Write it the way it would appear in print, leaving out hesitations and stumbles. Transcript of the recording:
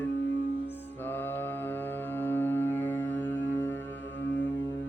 सा.